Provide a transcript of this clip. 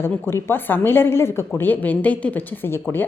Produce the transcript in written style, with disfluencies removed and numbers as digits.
அதுவும் குறிப்பாக சமையலறையில் இருக்கக்கூடிய வெந்தயத்தை வச்சு செய்யக்கூடிய